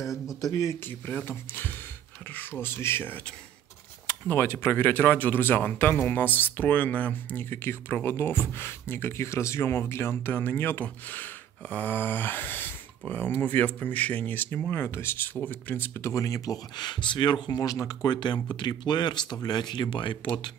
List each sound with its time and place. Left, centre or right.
0.0 s speech: left
0.8 s speech: left
4.3 s speech: left
15.3 s speech: left
15.9 s speech: left
16.7 s speech: left
17.6 s speech: left
18.0 s speech: left